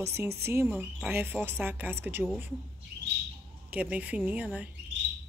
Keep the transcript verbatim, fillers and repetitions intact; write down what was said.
Assim em cima, para reforçar a casca de ovo, que é bem fininha, né?